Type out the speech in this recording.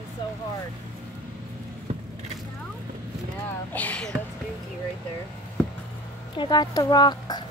So hard. Yeah, I'm pretty sure that's Dookie right there. I got the rock.